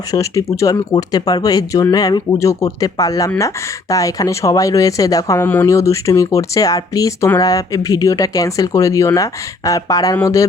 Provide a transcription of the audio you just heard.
ষষ্ঠী পুজো আমি করতে পারবো, এর জন্যই আমি পুজো করতে পারলাম না। তা এখানে সবাই রয়েছে, দেখো আমার মনিও দুষ্টুমি করছে। আর প্লিজ তোমরা ভিডিওটা ক্যান্সেল করে দিও না। আর পাড়ার মধ্যে।